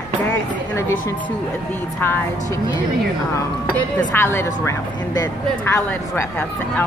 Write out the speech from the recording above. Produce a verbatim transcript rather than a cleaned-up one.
That in addition to the Thai chicken, um, the Thai lettuce wrap, and that Thai lettuce wrap has